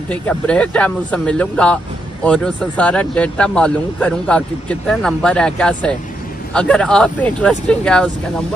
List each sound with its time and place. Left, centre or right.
0.1 s a man's voice: centre